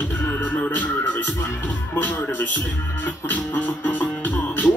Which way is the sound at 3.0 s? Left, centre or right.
Left.